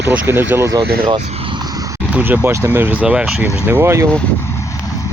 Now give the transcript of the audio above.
Трошки не взяло за один раз. І тут же, бачите, ми вже завершуємо жнива його.